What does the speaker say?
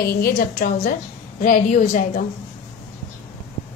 लगेंगे जब trouser ready हो जाएगा।